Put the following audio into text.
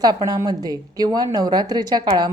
स्थापनामध्ये किंवा नवरात्रीच्या काळामध्ये.